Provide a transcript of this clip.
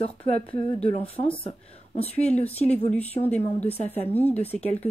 Sort peu à peu de l'enfance. On suit aussi l'évolution des membres de sa famille, de ses quelques